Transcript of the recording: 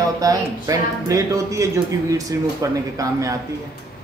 होता है? Bent plate होती है जो कि वीड्स रिमूव करने के काम में आती है।